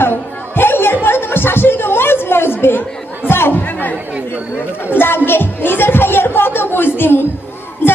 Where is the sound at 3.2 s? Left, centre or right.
Left.